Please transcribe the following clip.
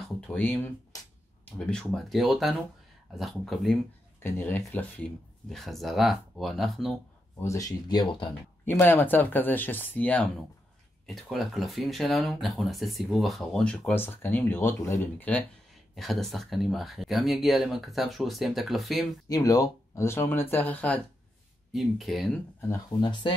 אנחנו טועים ומישהו מאתגר אותנו, אז אנחנו מקבלים כנראה קלפים בחזרה, או אנחנו או זה שאתגר אותנו. אם היה מצב כזה שסיימנו את כל הקלפים שלנו, אנחנו נעשה סיבוב אחרון של כל השחקנים, לראות אולי במקרה אחד השחקנים האחרים גם יגיע למצב שהוא סיים את הקלפים. אם לא, אז יש לנו מנצח אחד. אם כן, אנחנו נעשה.